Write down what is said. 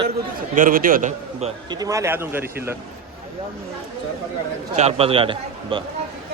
घरगुती होतं. बरं, किती माल आहे अजून घरी शिल्लक? चार पाच गाड्या. बर.